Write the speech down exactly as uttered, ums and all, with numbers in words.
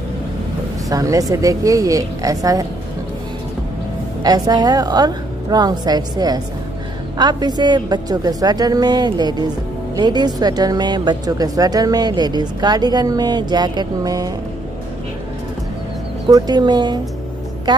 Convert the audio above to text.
सामने से देखिए ये ऐसा ऐसा है और रॉन्ग साइड से ऐसा। आप इसे बच्चों के स्वेटर में, ladies ladies sweater में, बच्चों के स्वेटर में, लेडीज़ कार्डिगन में, जैकेट में, कुर्ती में, कैप।